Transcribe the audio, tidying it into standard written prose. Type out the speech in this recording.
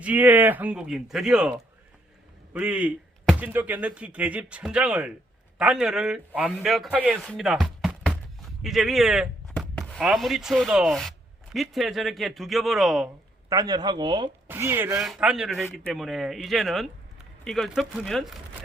지의 한국인 드디어 우리 진돗개 넣기 계집 천장을 단열을 완벽하게 했습니다. 이제 위에 아무리 추워도 밑에 저렇게 두 겹으로 단열하고 위에를 단열을 했기 때문에 이제는 이걸 덮으면.